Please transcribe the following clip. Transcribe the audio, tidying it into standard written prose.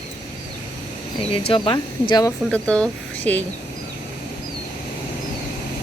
এই যে জবা, জবা ফুলটা তো সেই।